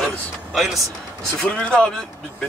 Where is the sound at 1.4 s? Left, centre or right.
Centre.